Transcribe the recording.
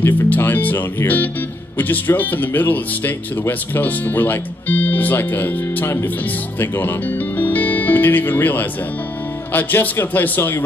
Different time zone here. We just drove from the middle of the state to the West Coast, and we're like, there's like a time difference thing going on. We didn't even realize that. Jeff's going to play a song he wrote.